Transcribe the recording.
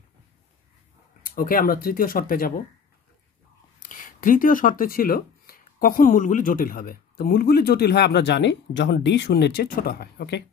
ওকে, আমরা তৃতীয় শর্তে যাব। তৃতীয় শর্তে ছিল কখন মূলগুলি জটিল হবে। তো মূলগুলি জটিল হয় আমরা জানি যখন ডি শূন্যের চেয়ে ছোট হয়। ওকে।